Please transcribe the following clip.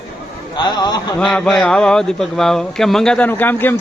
વાહ ભાઈ, આવો આવો દીપક, વાહ. કેમ મંગાતાનું કામ કેમ?